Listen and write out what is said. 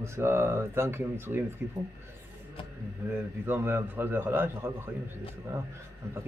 טנקים מצריים התקיפו, ופתאום בכלל זה היה חלש, אחר כך ראינו שזה סכנה. המפקד.